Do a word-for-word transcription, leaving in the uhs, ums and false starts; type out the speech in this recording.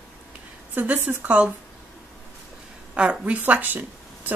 So this is called uh, reflection. So